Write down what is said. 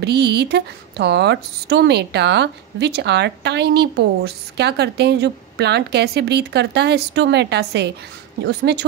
Breathe through stomata which are tiny pores. क्या करते हैं, जो प्लांट कैसे ब्रीथ करता है, स्टोमेटा से, उसमें।